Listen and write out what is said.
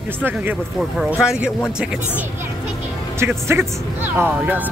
You're still not going to get with 4 pearls. Try to get 1 tickets. Ticket, yeah, ticket. Tickets, tickets. Oh, you got.